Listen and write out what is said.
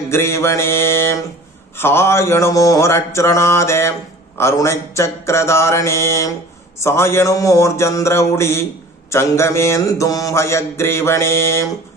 கிரீவனே. ஹா எனுமோர் அட்சரநாத அருணைச் சக்கரதாரணே. சாயனுமோர் சந்திர ஒளி சங்கமேந்தும் ஹயக்ரீவனே.